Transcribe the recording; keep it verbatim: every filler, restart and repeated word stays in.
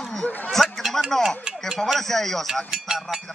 Saque de mano que favorece a ellos. Aquí está rápidamente.